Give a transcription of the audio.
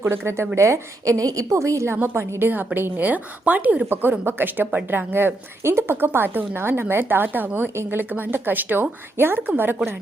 கொடுக்கறத விட என்னை இப்போவே இல்லாமல் பண்ணிடு அப்படின்னு பாட்டி ஒரு பக்கம் ரொம்ப கஷ்டப்படுறாங்க. இந்த பக்கம் பார்த்தோம்னா நம்ம தாத்தாவும் எங்களுக்கு வந்த கஷ்டம் யாருக்கும் வரக்கூடாது.